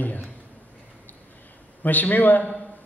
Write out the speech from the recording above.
Mheshimiwa.